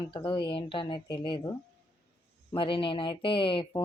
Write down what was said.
ఉంటుందో ఏంటో అనేది తెలియదు. మరి నేనైతే ఫోన్.